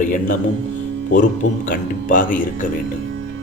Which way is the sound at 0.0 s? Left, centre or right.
Left.